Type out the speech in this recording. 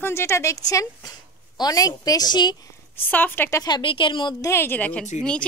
এখন যেটা দেখছেন অনেক বেশি সফট একটা ফ্যাব্রিকের মধ্যে, এই যে দেখেন নিচে।